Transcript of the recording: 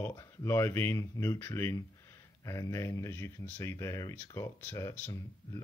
Live in, neutral in, and then as you can see there, it's got some